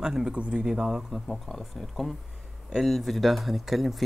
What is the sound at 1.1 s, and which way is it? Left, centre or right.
Speech, centre.